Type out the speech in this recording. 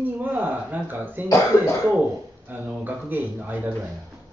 にはなんか先生と学芸員の間ぐらいな。